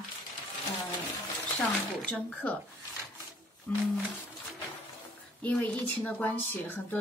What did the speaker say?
上古筝课。因为疫情的关系，很多。